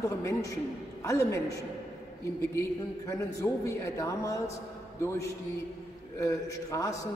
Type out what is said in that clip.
Menschen, alle Menschen ihm begegnen können, so wie er damals durch die Straßen.